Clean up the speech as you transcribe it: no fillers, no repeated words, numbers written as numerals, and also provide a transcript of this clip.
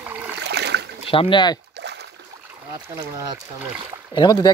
সামনে আয়। এর মধ্যে।